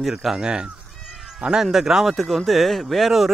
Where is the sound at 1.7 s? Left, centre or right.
Centre.